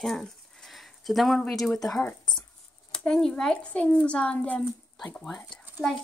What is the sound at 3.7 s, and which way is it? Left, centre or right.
Speech, left.